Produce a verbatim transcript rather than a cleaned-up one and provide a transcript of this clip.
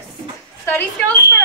Study skills first.